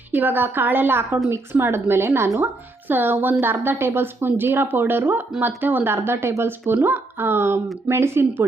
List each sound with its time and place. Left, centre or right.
0.1 s speech: right